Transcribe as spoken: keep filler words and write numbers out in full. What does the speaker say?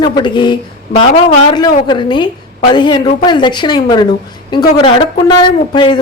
అయినప్పటికీ బాబా వారిలో ఒకరిని పదిహేను రూపాయలు దక్షిణ ఇమ్మనను, ఇంకొకరు అడగకుండానే ముప్పై ఐదు.